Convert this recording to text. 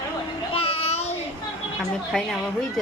અમે ખાઈને હવે હુઈ.